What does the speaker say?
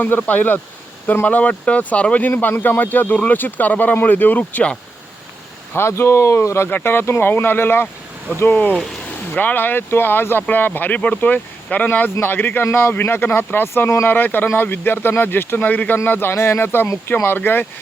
जर पाहिलात तर मला वाटतं सार्वजनिक बांधकामाच्या दुर्लक्षित कारभारामुळे देवरुखच्या हा जो गटारातून वाहून आलेला जो गाळ आहे तो आज आपला भारी पडतो आहे. कारण आज नागरिकांना विनाकारण हा त्रास सहन होणार आहे. कारण हा विद्यार्थ्यांना, ज्येष्ठ नागरिकांना जाण्या येण्याचा मुख्य मार्ग आहे.